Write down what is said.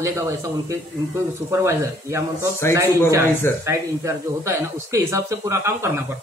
बोलेगा वैसा उनको सुपरवाइजर या मतलब site supervisor. Site in charge जो होता है ना, उसके हिसाब से पूरा काम करना पड़ता है।